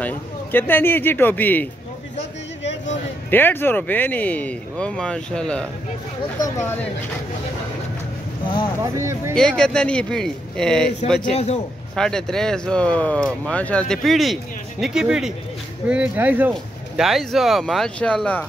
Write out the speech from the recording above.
कितने नहीं है जी टोपी? 150 रुपये नहीं। ओ माशाल्लाह। ये कितने नहीं है पीढ़ी? बच्चे 350 माशाल्लाह। ते पीढ़ी निक्की पीढ़ी? 250। 250 माशाल्लाह।